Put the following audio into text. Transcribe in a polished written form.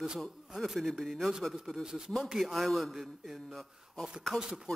I don't know if anybody knows about this, but there's this monkey island off the coast of Puerto